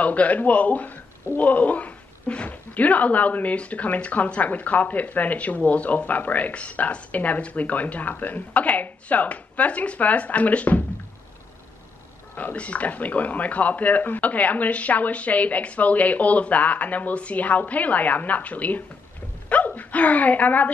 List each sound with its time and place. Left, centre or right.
0.0 s speech: left
12.4 s speech: left